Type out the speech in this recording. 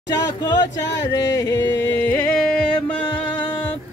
Chako cha rehema.